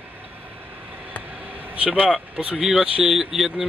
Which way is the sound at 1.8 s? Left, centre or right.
Right.